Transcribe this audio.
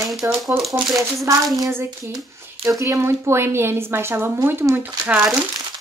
Então eu comprei essas balinhas aqui. Eu queria muito pôr M&M's, mas tava muito, muito caro.